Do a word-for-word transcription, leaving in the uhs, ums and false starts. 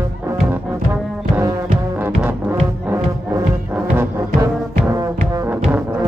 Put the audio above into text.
(no speech)